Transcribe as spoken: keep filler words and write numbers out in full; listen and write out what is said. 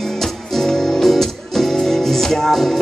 He's got a